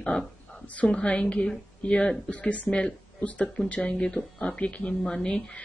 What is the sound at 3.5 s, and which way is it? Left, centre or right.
Speech, left.